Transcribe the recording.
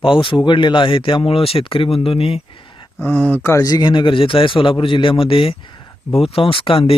पाऊस उघडलेला आहे, त्यामुळं शेतकरी बंधूंनी काळजी घेणं गरजेचं आहे. सोलापूर जिल्ह्यामध्ये बहुतांश कांदे.